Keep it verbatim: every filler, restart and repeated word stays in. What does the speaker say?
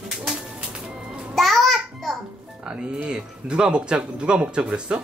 나왔어. 아니, 누가 먹자, 누가 먹자 그랬어?